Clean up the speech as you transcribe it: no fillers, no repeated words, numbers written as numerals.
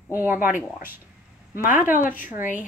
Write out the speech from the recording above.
or body wash. My Dollar Tree